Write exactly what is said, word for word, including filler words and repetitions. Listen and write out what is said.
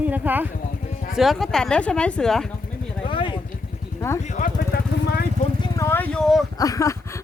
นี่นะคะ เสือก็ตัดแล้วใช่ไหมเสือ ไม่มีอะไร เฮ้ย ฮะ พี่ออสไปตัดทำไมผมยิ่งน้อยอยู่